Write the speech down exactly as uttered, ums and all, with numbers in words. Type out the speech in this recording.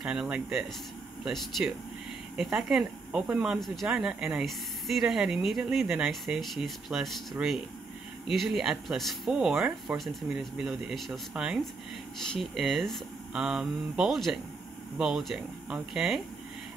Kind of like this, plus two. If I can open mom's vagina and I see the head immediately, then I say she's plus three. Usually at plus four, four centimeters below the ischial spines, she is um, bulging, bulging, okay?